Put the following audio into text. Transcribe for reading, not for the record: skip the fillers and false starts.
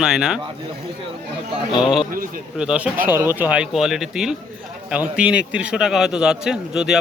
নাই না? ও প্রিয় দর্শক, সর্বোচ্চ হাই কোয়ালিটি তিল এখন 3100 টাকা হয়তো যাচ্ছে। যদি।